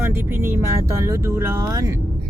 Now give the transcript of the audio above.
อนที่พี่นีมาตอนฤดูร้อน